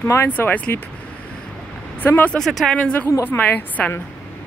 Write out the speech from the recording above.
Mine, so I sleep the most of the time in the room of my son.